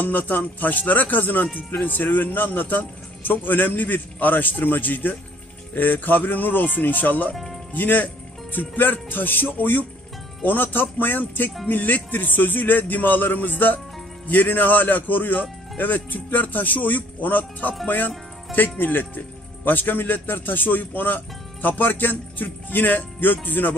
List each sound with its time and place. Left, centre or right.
0.0 s speech: left